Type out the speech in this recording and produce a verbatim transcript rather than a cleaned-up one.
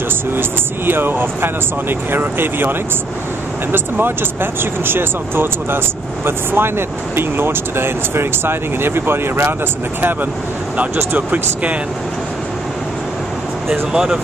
Who is the C E O of Panasonic Avionics. And Mister Margis, perhaps you can share some thoughts with us with FlyNet being launched today, and it's very exciting, and everybody around us in the cabin. Now just do a quick scan. There's a lot of